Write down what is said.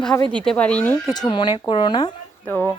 ভাবে দিতে পারিনি, কিছু মনে করো না। তো।